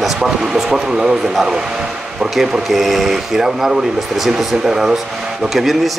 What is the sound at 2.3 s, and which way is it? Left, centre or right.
Speech, centre.